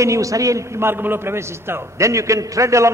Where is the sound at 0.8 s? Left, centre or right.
Right.